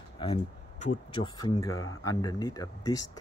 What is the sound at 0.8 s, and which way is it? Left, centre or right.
Speech, centre.